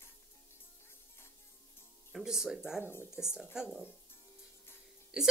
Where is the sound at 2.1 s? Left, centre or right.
Centre.